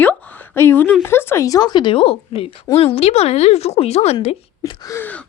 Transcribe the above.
아니, 요즘 패스가 이상하게 돼요. 네. 오늘 우리 반 애들이 조금 이상한데?